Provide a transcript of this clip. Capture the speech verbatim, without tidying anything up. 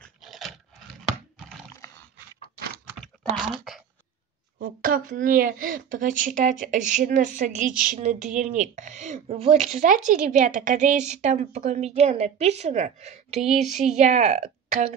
Так. Как мне прочитать Женеса личный дневник? Вот, знаете, ребята, когда если там про меня написано, то если я